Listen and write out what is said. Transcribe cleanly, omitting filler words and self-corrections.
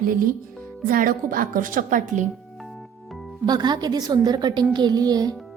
झाडं खूप आकर्षक वाटली. बघा किती सुंदर कटिंग केली आहे.